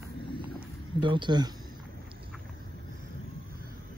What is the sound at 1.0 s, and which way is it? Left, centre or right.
Speech, centre.